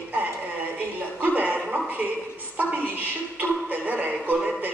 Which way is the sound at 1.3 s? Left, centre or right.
Right.